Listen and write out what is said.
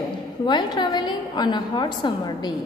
While traveling on a hot summer day.